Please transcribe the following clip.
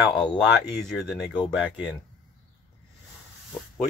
Out a lot easier than they go back in. What